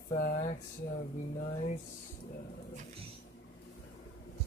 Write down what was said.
Facts, that would be nice.